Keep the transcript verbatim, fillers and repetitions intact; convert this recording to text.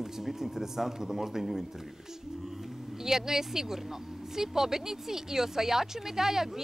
Da će biti interesantno da možda i nju intervjuišete. Jedno je sigurno, svi pobednici i osvajači medalja.